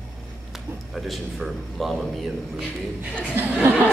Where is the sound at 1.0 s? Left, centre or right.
Centre.